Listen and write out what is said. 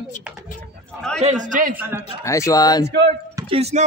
Change, change. Nice one. Change na.